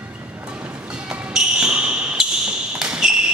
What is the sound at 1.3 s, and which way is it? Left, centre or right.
Basketball bounce, centre.